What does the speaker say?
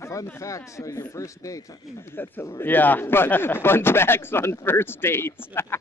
Fun facts on your first date. That's hilarious. Yeah, fun facts on first dates.